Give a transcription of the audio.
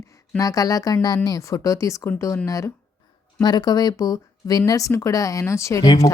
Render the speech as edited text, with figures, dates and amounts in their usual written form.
నా కళాఖండాన్ని ఫోటో తీసుకుంటూ ఉన్నారు. మరొక వైపు విన్నర్స్ని కూడా అనౌన్స్ చేయడం.